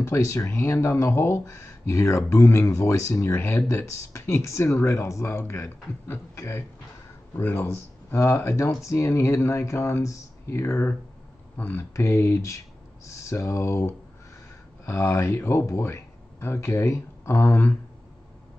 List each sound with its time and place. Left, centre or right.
0.0 s speech: left
11.5 s speech: left
11.9 s speech: left
17.5 s speech: left